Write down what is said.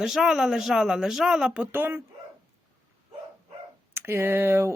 Лежала, лежала, лежала, потім.